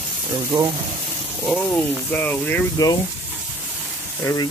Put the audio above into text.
There we go. Oh, go. There we go. There we